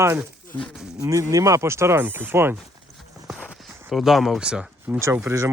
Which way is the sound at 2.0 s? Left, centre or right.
Right.